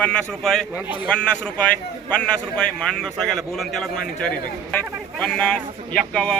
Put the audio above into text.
50 रुपये, 50 रुपये, 50 रुपये. मांडणार सगळ्याला बोलून त्यालाच मांडणी चारी. 50, 51.